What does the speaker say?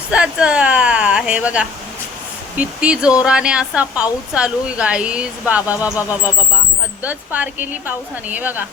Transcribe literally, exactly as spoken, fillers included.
पावसाचं हे बघा, किती जोराने असा पाऊस चालू आहे गाईज. बाबा बाबा बाबा बाबा, हद्दच पार केली पावसाने. हे बघा.